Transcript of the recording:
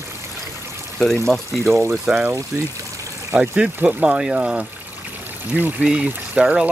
So they must eat all this algae. I did put my UV sterilizer.